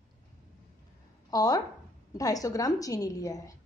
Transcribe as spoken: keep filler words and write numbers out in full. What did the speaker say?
और ढाई सौ ग्राम चीनी लिया है।